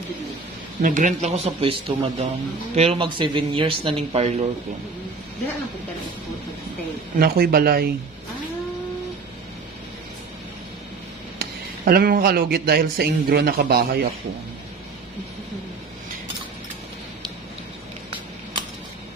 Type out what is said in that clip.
Nag-rent lang ko sa pwesto, madam. Pero mag 7 years na ning parlor ko. Diha lang pud ka na stay. Nakoy balay. Ah. Alam mo mga kalugit, dahil sa ingro nakabahay ako.